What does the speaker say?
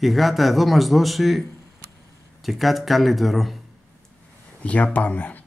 Η γάτα εδώ μας δώσει και κάτι καλύτερο. Για πάμε.